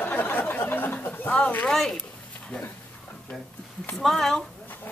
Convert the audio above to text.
All right. Yeah. Okay. Smile.